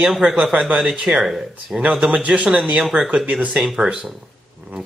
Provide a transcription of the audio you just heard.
Emperor clarified by the Chariot. You know, the Magician and the Emperor could be the same person.